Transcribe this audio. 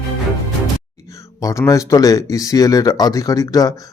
ঘটনাস্থলে ইসিএলের আধিকারিকরা।